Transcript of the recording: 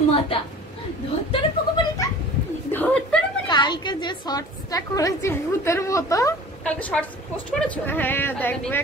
মাতা ধরতে পোকোপাড়িটা ধরতে। কালকে যে শর্টসটা করেছি ভূতের মতো। কালকে শর্টস পোস্ট করেছো? হ্যাঁ, দেখবে।